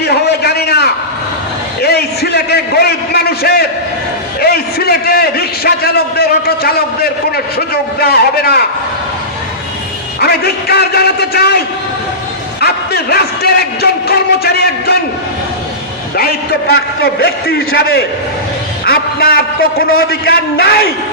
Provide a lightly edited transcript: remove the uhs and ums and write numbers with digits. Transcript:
হবে জানি না। এই সিলেটে গরিব মানুষের, এই সিলেটে রিক্সা চালকদের, অটো চালকদের কোনো সুযোগ দেওয়া হবে না। আমি ধিক্কার জানাতে চাই, আপনি রাষ্ট্রের একজন কর্মচারী, একজন দায়িত্বপ্রাপ্ত ব্যক্তি হিসাবে আপনার তো কোনো অধিকার নাই।